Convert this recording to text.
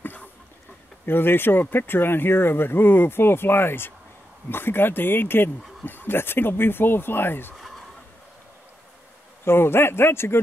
You know, they show a picture on here of it, ooh, full of flies. My God, they ain't kidding. That thing will be full of flies. So that's a good